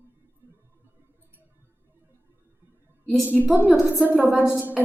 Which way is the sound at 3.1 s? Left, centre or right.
Right.